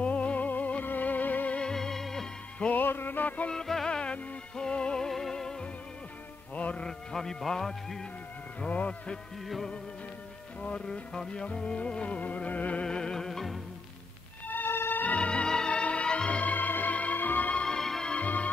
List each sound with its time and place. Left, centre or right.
0.0 s music: left
1.6 s music: centre
2.7 s music: left
3.4 s music: centre
6.5 s music: left
6.9 s a man's voice: centre
8.5 s music: left
10.6 s music: left
12.8 s music: centre
14.5 s music: left
15.0 s music: left
16.5 s music: left
17.6 s music: centre
18.1 s music: left